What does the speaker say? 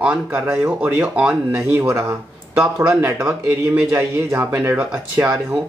On कर रहे हो और ये ऑन नहीं हो रहा, तो आप थोड़ा नेटवर्क एरिया में जाइए जहाँ पे नेटवर्क अच्छे आ रहे हों।